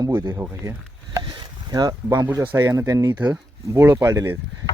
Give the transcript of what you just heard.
बांबू येतो हो का, ह्या बांबूच्या साह्यानं त्यांनी इथं बोळं पाडलेले आहेत.